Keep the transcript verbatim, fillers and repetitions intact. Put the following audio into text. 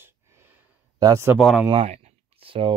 That's the bottom line. So.